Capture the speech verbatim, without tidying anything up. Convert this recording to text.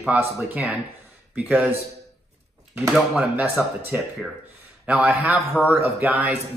Possibly can, because you don't want to mess up the tip here. Now, I have heard of guys